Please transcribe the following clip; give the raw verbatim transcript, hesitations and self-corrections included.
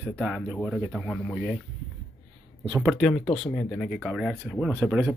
Se está dando, jugadores que están jugando muy bien. Es un partido amistoso, miren, tiene que cabrearse. Bueno, se parece.